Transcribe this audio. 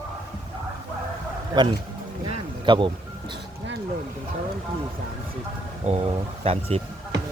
วัน งาน ครับผม งานเริ่มตั้งแต่วันที่30 โอ้30